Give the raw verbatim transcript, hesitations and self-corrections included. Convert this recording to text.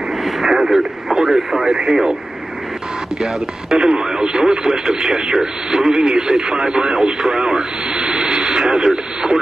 Hazard, quarter-size hail. Gather. Seven miles northwest of Chester, moving east at five miles per hour. Hazard, quarter.